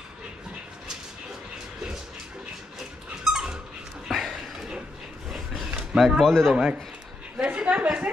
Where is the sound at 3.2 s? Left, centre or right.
Centre.